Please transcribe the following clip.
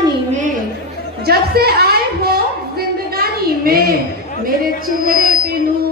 में, जब से आए हो जिंदगानी में, मेरे चेहरे पे नूर।